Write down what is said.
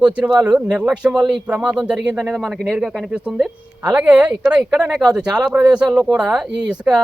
వచ్చిన వాళ్ళు నిర్లక్ష్యం వల్ల ఈ ప్రమాదం జరిగింది అనేది మనకి నేరుగా కనిపిస్తుంది. అలాగే ఇక్కడనే కాదు, చాలా ప్రదేశాల్లో కూడా ఈ ఇసుక